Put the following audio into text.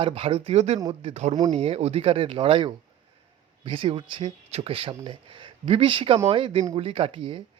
আর ভারতীয়দের মধ্যে ধর্ম নিয়ে অধিকারের লড়াইও ভেসে উঠছে চোখের সামনে। বিভীষিকাময় দিনগুলি কাটিয়ে।